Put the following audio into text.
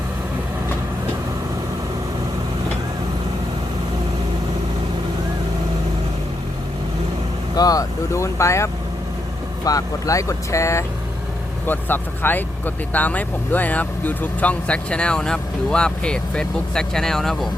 ก็ดูๆกันไปครับ ฝากกดไลค์กดแชร์ กด Subscribe กดติดตามให้ผมด้วยนะครับ YouTube ช่อง Zack Channel นะครับ หรือว่าเพจ Facebook Zack Channel นะครับผม